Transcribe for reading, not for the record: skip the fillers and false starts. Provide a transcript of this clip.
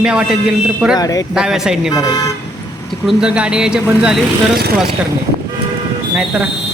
निम्म्या वाटेत गेल्यानंतर परत डाव्या साईडने बघायचं. तिकडून जर गाडी यायच्या बंद झाली तरच क्रॉस करणे, नाहीतर.